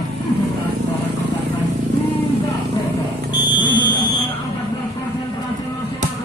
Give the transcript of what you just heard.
17 lawan 14, 3-0. 17 lawan 14, konsentrasi maksimal.